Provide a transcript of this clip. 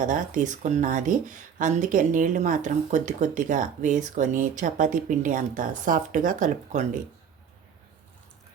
కదా తీసుకున్నది, అందుకే నీళ్లు మాత్రం కొద్ది కొద్దిగా వేసుకొని చపాతీ పిండి అంతా సాఫ్ట్గా కలుపుకోండి.